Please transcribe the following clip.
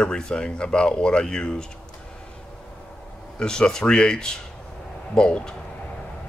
Everything about what I used. This is a 3/8 bolt.